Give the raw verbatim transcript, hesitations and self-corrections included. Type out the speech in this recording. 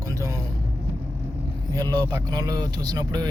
కొంచెం వీళ్ళు పక్కన వాళ్ళు చూసినప్పుడు.